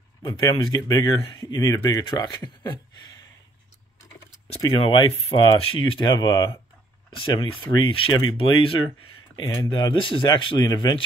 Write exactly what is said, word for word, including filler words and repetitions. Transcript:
When families get bigger, you need a bigger truck. Speaking of my wife, uh, she used to have a seventy-three Chevy Blazer, and uh, this is actually an adventure.